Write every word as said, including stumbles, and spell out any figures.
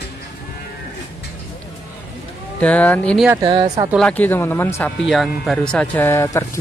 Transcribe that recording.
Dan ini ada satu lagi teman-teman sapi yang baru saja terjual.